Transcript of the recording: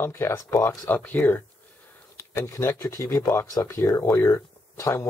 Comcast box up here and connect your TV box up here or your Time.